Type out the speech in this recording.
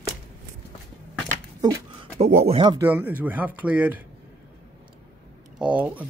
Oh, but what we have done is we have cleared all of